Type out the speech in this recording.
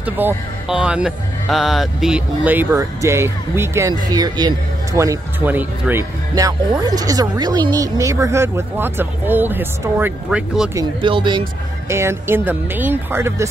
Festival on the Labor Day weekend here in 2023. Now, Orange is a really neat neighborhood with lots of old historic brick-looking buildings, and in the main part of the